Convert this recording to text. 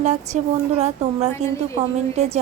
লাগছে বন্ধুরা, তোমরা কিন্তু কমেন্টে।